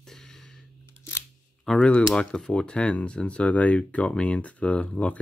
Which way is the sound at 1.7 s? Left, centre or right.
Centre.